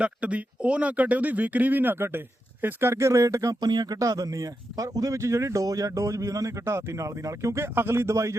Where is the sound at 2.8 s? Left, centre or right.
Right.